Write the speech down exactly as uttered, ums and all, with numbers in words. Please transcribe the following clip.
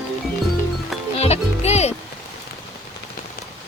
നടക്ക്.